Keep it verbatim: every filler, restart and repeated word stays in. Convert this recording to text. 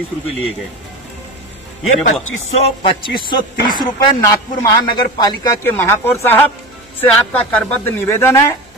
रुपए लिए गए। ये पच्चीस सौ पच्चीस सौ तीस रुपए नागपुर महानगर पालिका के महापौर साहब से आपका करबद्ध निवेदन है।